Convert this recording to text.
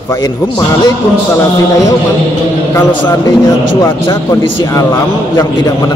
Fa in humma alaikum salasina yauman. Kalau seandainya cuaca, kondisi alam yang tidak menentu.